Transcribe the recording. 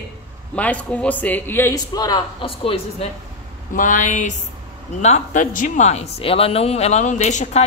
Mais com você. E aí explorar as coisas, né? Mas nada demais. Ela não deixa cair.